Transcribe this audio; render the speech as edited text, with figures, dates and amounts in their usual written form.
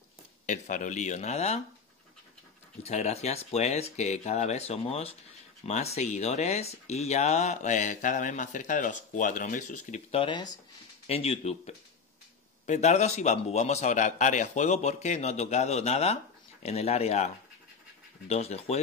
El farolillo nada. Muchas gracias, pues, que cada vez somos más seguidores y ya cada vez más cerca de los 4.000 suscriptores en YouTube. Petardos y bambú. Vamos ahora al área juego porque no ha tocado nada en el área 2 de juego.